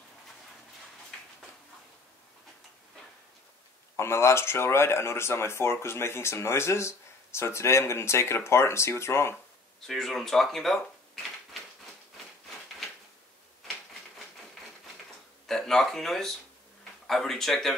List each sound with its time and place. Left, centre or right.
3.9 s speech: left
9.8 s speech: centre
15.4 s speech: centre